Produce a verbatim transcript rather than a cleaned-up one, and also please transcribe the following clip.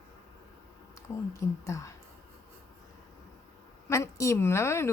กุ้งกินต่อ มันอิ่มแล้วดู